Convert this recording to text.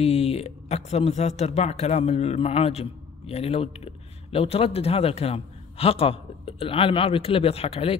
بأكثر من 3/4 كلام المعاجم. يعني لو تردد هذا الكلام هقى العالم العربي كله بيضحك عليك.